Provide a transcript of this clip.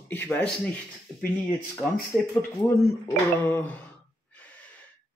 Ich weiß nicht, bin ich jetzt ganz deppert geworden oder